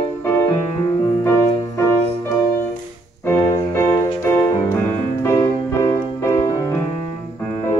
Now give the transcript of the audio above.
(no speech)